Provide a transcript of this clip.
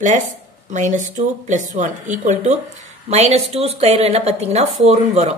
Plus minus 2 plus 1 equal to minus 2 square என்ன பார்த்தீங்கன்னா 4ன்னு வரும்.